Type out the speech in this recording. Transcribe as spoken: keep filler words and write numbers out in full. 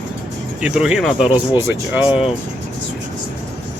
І другі треба розвозити, а.